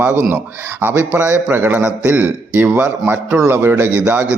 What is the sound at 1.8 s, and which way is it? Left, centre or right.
A man's voice, centre.